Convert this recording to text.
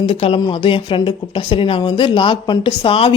வந்து கிளம்பணும். அதுவும் என் ஃப்ரெண்டு கூப்பிட்டா. சரி நாங்கள் வந்து லாக் பண்ணிட்டு சாவி.